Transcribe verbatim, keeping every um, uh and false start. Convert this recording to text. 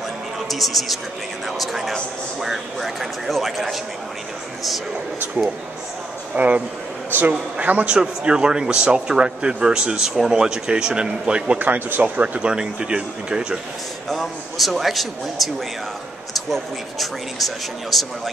And you know, D C C scripting, and that was kind of where, where I kind of figured, oh, I could actually make money doing this. So. That's cool. Um, so how much of your learning was self-directed versus formal education, and like what kinds of self-directed learning did you engage in? Um, so I actually went to a, uh, a twelve-week training session, you know, similar like